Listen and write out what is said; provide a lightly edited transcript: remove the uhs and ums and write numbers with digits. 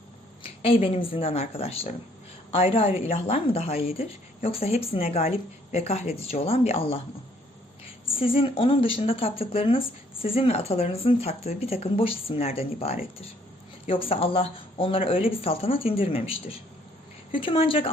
Ey benim zindan arkadaşlarım! Ayrı ayrı ilahlar mı daha iyidir, yoksa hepsine galip ve kahredici olan bir Allah mı? Sizin onun dışında taptıklarınız sizin ve atalarınızın taktığı bir takım boş isimlerden ibarettir. Yoksa Allah onlara öyle bir saltanat indirmemiştir. Hüküm ancak